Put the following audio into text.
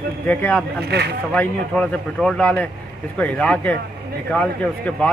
देखें आप अंदर से सफाई नहीं हो, थोड़ा सा पेट्रोल डालें, इसको हिला के निकाल के उसके बाद।